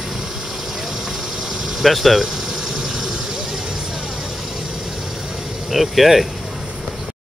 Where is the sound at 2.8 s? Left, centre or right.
Right.